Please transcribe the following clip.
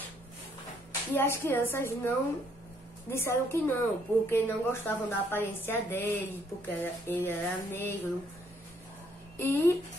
E as crianças não disseram que não, porque não gostavam da aparência dele, porque ele era negro. E